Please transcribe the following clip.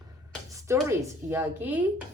Stories, 이야기.